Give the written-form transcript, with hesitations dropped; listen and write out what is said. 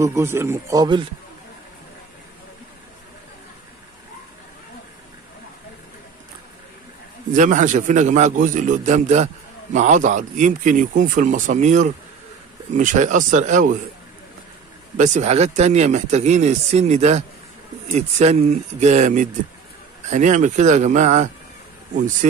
الجزء المقابل. زي ما إحنا شايفين يا جماعة الجزء اللي قدام ده معضعض، يمكن يكون في المسامير مش هيأثر قوي، بس في حاجات تانية محتاجين السن ده يتسن جامد. هنعمل كده يا جماعة ونسن.